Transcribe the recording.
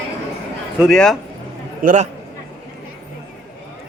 సూర్య, ఇంగరా.